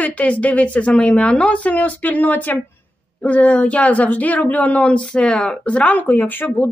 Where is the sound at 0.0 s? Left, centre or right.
Left.